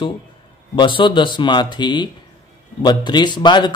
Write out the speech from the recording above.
210માંથી 32 બાદ.